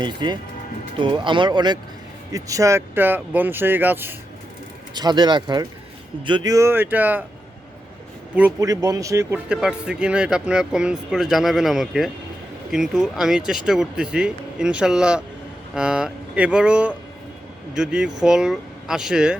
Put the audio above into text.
বানিয়েছি। তো আমার অনেক ইচ্ছা একটা বনসাই গাছ ছাদে রাখার, যদিও এটা পুরোপুরি বনসাই করতে পারছি কিনা এটা আপনারা কমেন্টস করে জানাবেন আমাকে, কিন্তু আমি চেষ্টা করতেছি ইনশাল্লাহ এবারও যদি ফল আসে।